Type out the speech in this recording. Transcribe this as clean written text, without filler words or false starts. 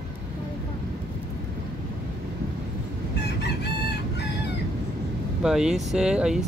Va, ahí